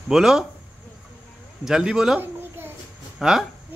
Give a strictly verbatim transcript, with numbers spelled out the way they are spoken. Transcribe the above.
बोलो, जल्दी बोलो। हाँ।